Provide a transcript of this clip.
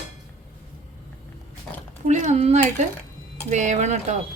പുളി നന്നായിട്ട് വേവണം കേട്ടോ.